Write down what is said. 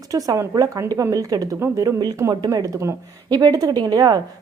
6 to 7க்குள்ளே கண்டிப்பாக milk எடுத்துக்கணும். வெறும் மில்க் மட்டுமே எடுத்துக்கணும். இப்போ எடுத்துக்கிட்டீங்க இல்லையா?